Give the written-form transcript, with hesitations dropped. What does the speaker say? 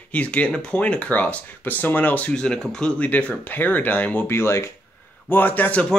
He's getting a point across. But someone else who's in a completely different paradigm will be like, what? That's a point.